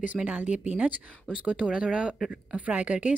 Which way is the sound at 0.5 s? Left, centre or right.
Right.